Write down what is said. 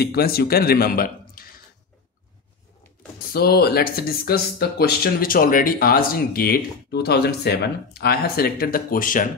Sequence you can remember. So let's discuss the question which already asked in GATE 2007. I have selected the question.